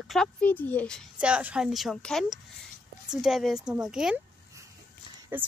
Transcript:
Klopfi, die ihr sehr wahrscheinlich schon kennt, zu der wir jetzt nochmal gehen. Das